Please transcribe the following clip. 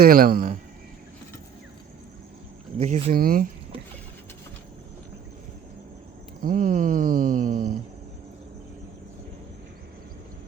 গেলাম না, দেখেছি নি। হুম।